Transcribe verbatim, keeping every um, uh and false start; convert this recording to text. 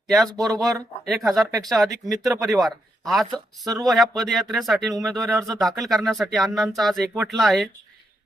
त्याचबरोबर एक हजारपेक्षा अधिक मित्र परिवार आज सर्व ह्या पदयात्रेसाठी उमेदवारी अर्ज दाखल करण्यासाठी अण्णांचा आज एकवटला आहे.